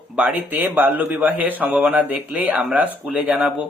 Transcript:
বাড়িতে বাল্যবিবাহের সম্ভাবনা দেখলেই আমরা স্কুলে জানাবো।